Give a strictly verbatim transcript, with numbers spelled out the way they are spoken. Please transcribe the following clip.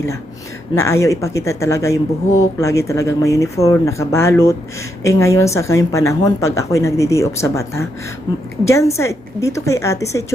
Na ayaw ipakita talaga yung buhok, lagi talagang may uniform, nakabalot. Eh ngayon sa ngayong panahon, pag ako'y nagdi-day off sa bata, dyan sa, dito kay ate sa.